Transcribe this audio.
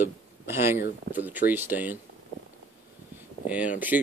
The hanger for the Treestand, and I'm shooting.